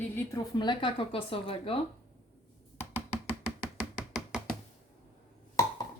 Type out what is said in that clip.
Mleka kokosowego.